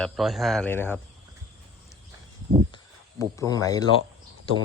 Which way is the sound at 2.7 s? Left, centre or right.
Centre.